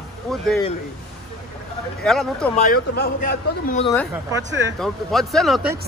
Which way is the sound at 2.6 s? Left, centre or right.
Left.